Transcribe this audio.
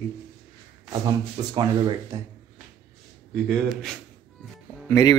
अब हम उस कॉर्नर पे बैठते हैं। मेरी।